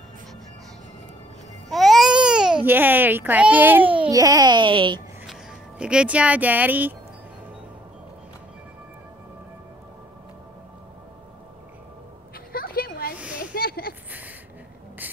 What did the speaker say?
Yay, are you clapping? Yay. Good job, Daddy. Look at Wesley.